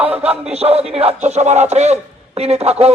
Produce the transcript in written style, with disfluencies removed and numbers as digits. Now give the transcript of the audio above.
রাহুল গান্ধী সহ যিনি রাজ্যসভার আছেন তিনি থাকুন।